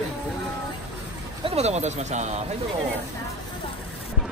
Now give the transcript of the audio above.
はい、またお待たせしました。はい、どうぞ。